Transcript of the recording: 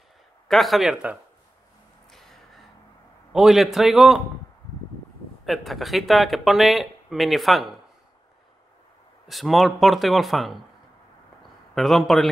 Caja abierta. Hoy les traigo esta cajita que pone Minifan, Small Portable Fan. Perdón por el